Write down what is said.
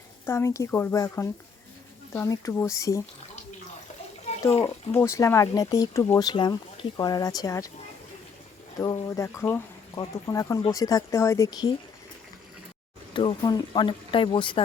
তো আমি কি করব এখন? তো আমি একটু বসি। তো বসলাম, আগনাতেই একটু বসলাম, কি করার আছে আর। তো দেখো কতক্ষণ এখন বসে থাকতে হয় দেখি। তো এখন অনেকটাই বসে।